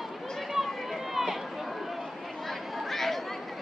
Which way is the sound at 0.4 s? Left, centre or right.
Centre.